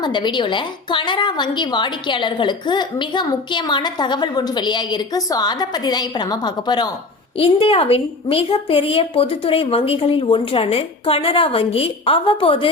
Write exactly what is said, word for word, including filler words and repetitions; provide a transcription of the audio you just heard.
அந்த வீடியோல கனரா வங்கி வாடிக்கையாளர்களுக்கு மிக முக்கியமான தகவல் ஒன்று வெளியாகி இருக்கு. ஸோ அதை பத்தி தான் இப்போ நம்ம பார்க்க போறோம். இந்தியாவின் மிக பெரிய பொதுத்துறை வங்கிகளில் ஒன்றான கனரா வங்கி அவ்வப்போது.